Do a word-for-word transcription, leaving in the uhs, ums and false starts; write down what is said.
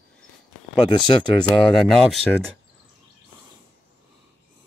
But the shifters, uh, that knob should.